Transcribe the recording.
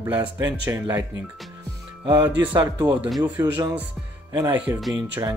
Blast and Chain Lightning. These are two of the new fusions, and I have been trying